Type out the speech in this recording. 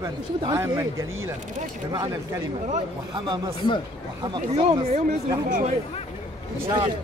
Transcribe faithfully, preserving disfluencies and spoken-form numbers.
عاما جليلا بمعنى الكلمة، وحمى مصر وحمى قضاء مصر. اليوم يا يوم لازم نروح شوية. شعب.